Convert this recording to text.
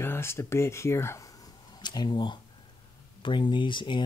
Just a bit here, and we'll bring these in.